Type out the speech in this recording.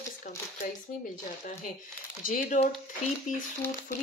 Discounted price में मिल जाता है। J dot 3 piece suit fully।